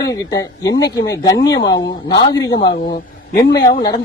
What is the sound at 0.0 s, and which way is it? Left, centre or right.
Speech, centre.